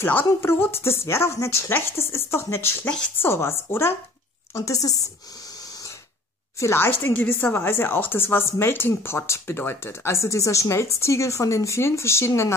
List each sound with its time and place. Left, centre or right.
0.1 s speech: left
4.6 s speech: left
6.6 s speech: left
10.1 s speech: left